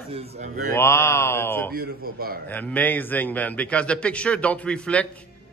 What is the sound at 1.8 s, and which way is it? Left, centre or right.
Speech, right.